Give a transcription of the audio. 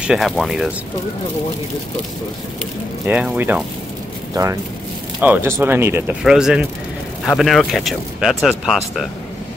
Should have Juanita's. But we don't have a Juanita's close to us, unfortunately. Yeah, we don't. Darn. Oh, just what I needed. The frozen habanero ketchup. That says pasta.